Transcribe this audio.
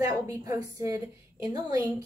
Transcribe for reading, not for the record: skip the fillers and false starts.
That will be posted in the link.